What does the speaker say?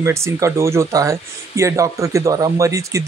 Medicine का dose होता है। यह डॉक्टर के द्वारा मरीज की।